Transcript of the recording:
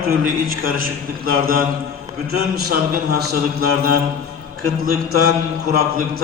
Türlü iç karışıklıklardan, bütün salgın hastalıklardan, kıtlıktan, kuraklıktan,